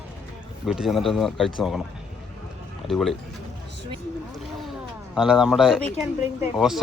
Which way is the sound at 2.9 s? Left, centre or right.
Centre.